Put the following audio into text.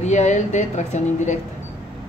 Sería el de tracción indirecta.